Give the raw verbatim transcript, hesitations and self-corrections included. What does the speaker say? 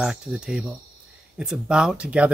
Back to the table. It's about together.